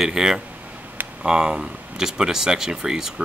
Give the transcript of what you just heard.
Here, just put a section for each group.